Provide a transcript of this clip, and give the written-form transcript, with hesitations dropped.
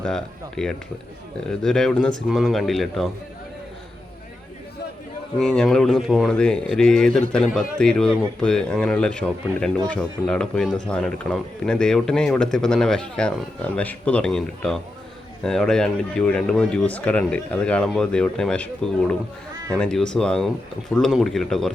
Theatre. ഇതുവരെ ഇവിടുന്ന് cinema ഒന്നും കണ്ടില്ല കേട്ടോ. ഇനി ഞങ്ങൾ ഇവിടുന്ന് പോണത് ഒരു ഏതെടുത്താലും 10, 20, 30 അങ്ങനെയുള്ളൊരു ഷോപ്പുണ്ട്, 2-3 ഷോപ്പുണ്ട്. അവിടെ പോയി എന്ത് സാധനം എടുക്കണം. പിന്നെ ദേവട്ടനെ ഇവിടുത്തെ ഇപ്പം തന്നെ വിശപ്പ് തുടങ്ങിയിട്ടുണ്ട് കേട്ടോ. അവിടെ 2-3 ജ്യൂസ് കട ഉണ്ട്. അത് കാണുമ്പോൾ ദേവട്ടന് വിശപ്പ് കൂടും. അങ്ങനെ ജ്യൂസ് വാങ്ങും. ഫുള്ളൊന്നും കുടിക്കില്ല കേട്ടോ.